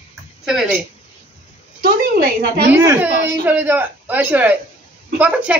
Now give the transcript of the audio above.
Você vai ler. Tudo em inglês, até a resposta. Bota check.